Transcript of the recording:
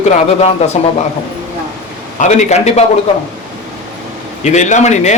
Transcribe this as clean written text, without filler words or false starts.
அதுதான் தசமபாகம். அதை நீ கண்டிப்பா கொடுக்கணும். இது இல்லாம நீ.